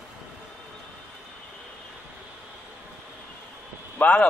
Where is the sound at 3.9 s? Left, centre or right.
Left.